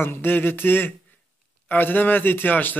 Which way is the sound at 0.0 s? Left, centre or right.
Left.